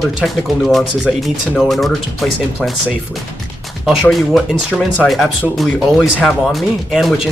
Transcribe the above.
Other technical nuances that you need to know in order to place implants safely. I'll show you what instruments I absolutely always have on me and which